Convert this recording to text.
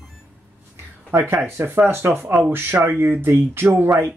Okay, so first off I will show you the dual rate